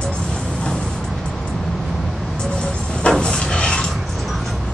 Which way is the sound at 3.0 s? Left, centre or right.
Centre.